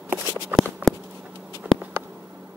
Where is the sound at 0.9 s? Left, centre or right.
Centre.